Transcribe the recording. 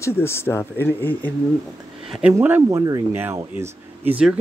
Of this stuff, and what I'm wondering now is there